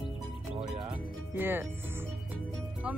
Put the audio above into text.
Oh yeah? Yes. How